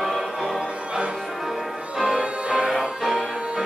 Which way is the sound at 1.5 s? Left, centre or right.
Centre.